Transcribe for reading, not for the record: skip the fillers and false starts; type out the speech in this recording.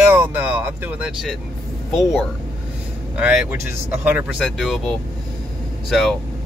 Hell no, I'm doing that shit in 4. All right, which is 100% doable. So.